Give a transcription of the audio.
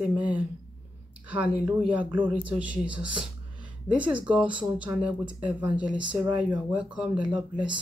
Amen. Hallelujah. Glory to Jesus. This is God's Own Channel with Evangelist Sarah. You are welcome. The Lord bless.